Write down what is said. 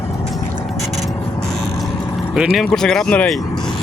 এটা নিয়ম করছে কারা আপনারাই?